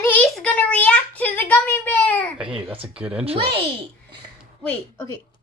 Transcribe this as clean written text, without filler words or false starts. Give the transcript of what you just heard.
He's gonna react to the gummy bear. Hey, that's a good intro. Wait. Wait, okay.